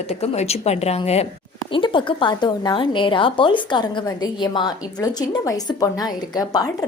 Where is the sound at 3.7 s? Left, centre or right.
Left.